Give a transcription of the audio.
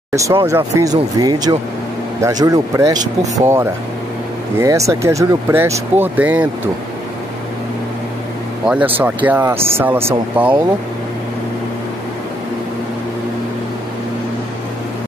Pessoal, já fiz um vídeo da Júlio Prestes por fora. E essa aqui é Júlio Prestes por dentro. Olha só, aqui é a Sala São Paulo.